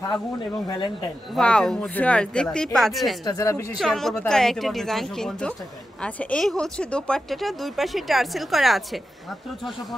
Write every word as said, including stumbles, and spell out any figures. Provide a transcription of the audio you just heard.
ফাগুন এবং Valentine. Wow viewers, দেখতেই পাচ্ছেন যারা বেশি শেয়ার করবে তারা নিতে চমৎকার একটা ডিজাইন পারবে ছয়শো কিন্তু। পঞ্চাশ টাকায়। আচ্ছা, এই হচ্ছে দোপাট্টাটা, দুই পাশে টার্সেল করা আছে। মাত্র ছয়শো।